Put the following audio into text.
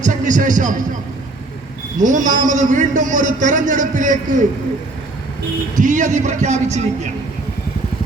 ശേഷം മൂന്നാമത് വീണ്ടും ഒരു തെരഞ്ഞെടുപ്പിലേക്ക് തീയതി പ്രഖ്യാപിച്ചിരിക്കുകയാണ്.